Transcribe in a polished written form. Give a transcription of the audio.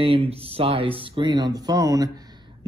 Same size screen on the phone.